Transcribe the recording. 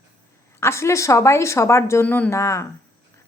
আসলে সবাই সবার জন্য না।